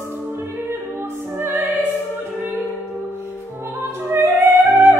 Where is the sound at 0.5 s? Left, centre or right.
Right.